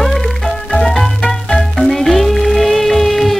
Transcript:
Me.